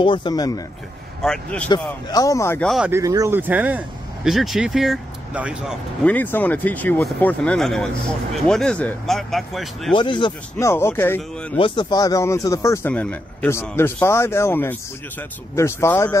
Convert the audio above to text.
Fourth Amendment. Okay. All right. Just oh my God, dude, and you're a lieutenant? Is your chief here? No, he's off. We need someone to teach you what the Fourth Amendment is. What is it? My question is, what is the no? Okay. What's the five elements of the First Amendment? There's five elements. We just had some. There's five.